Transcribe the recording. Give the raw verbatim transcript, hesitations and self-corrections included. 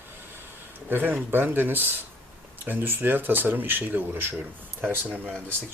Efendim, ben Deniz, endüstriyel tasarım işiyle uğraşıyorum. Tersine mühendislik.